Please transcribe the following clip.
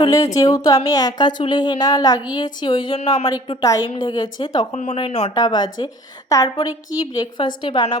আসলে যেহেতু আমি একা চুলে হেনা লাগিয়েছি, ওই জন্য আমার একটু টাইম লেগেছে। তখন মনে হয় 9টা বাজে। তারপরে কি ব্রেকফাস্টে বানাবো।